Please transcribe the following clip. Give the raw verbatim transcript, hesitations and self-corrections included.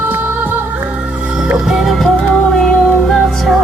또 피는 봄이 온 것처럼.